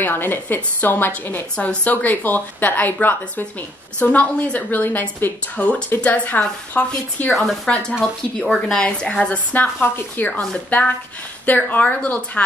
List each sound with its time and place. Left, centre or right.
0.0 s a woman's voice: left
7.2 s a woman's voice: centre
9.2 s a woman's voice: left